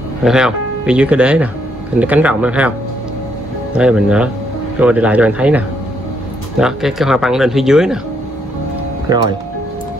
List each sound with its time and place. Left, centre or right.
0.2 s speech: centre
3.7 s speech: centre
6.6 s speech: centre
9.1 s speech: centre